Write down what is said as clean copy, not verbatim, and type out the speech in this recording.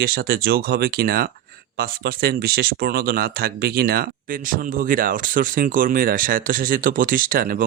এর সাথে যোগ হবে কিনা, 5% বিশেষ প্রণোদনা থাকবে কিনা, পেনশনভোগীরা, আউটসোর্সিং কর্মীরা, স্বায়ত্তশাসিত প্রতিষ্ঠান এবং